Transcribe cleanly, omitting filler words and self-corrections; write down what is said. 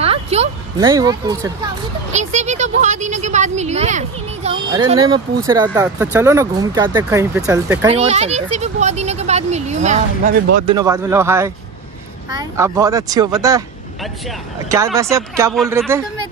हाँ क्यों? नहीं वो पूछ रहे। इससे भी तो बहुत दिनों के बाद मिली हूँ मैं। अरे नहीं मैं पूछ रहा था, तो चलो ना घूम के आते, कहीं पे चलते, कहीं और चलते। इससे भी बहुत दिनों के बाद मिली हूँ मैं। हाँ, मैं भी बहुत दिनों बाद मिला हूँ। हाय। हाय। आप बहुत अच्छी हो पता है। अच्छा। क्या वैसे आप क्या बोल रहे थे?